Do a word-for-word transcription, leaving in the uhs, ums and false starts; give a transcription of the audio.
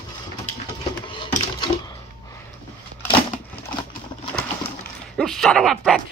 You son of a bitch!